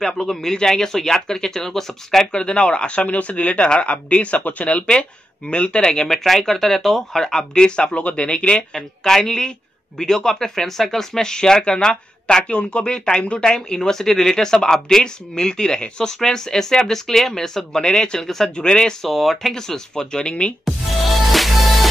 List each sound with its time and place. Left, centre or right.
0.0 s speech: centre
2.3 s speech: left
6.0 s speech: centre; by 8.6 s left
8.7 s speech: centre
18.2 s speech: centre
18.6 s speech: centre
19.0 s speech: centre
19.5 s speech: centre
20.6 s music: centre